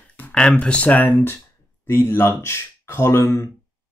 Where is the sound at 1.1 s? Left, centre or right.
Left.